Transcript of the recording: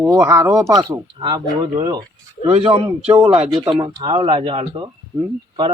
ઓ હારો પાછો. હા, બુઓ જોયો. જોઈજો, આમ કેવો લાગ્યો તમને? હાવ લાગ્યો હાલ તો. હમ? પર.